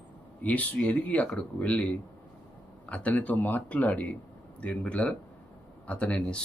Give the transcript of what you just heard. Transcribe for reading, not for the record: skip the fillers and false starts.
యేసు ఎరిగి అక్కడకు వెళ్ళి అతనితో మాట్లాడి, దేవుని బిడ్డలారా, అతనిని.